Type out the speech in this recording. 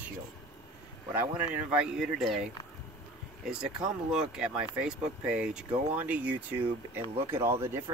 Shield. What I want to invite you today is to come look at my Facebook page, go onto YouTube and look at all the different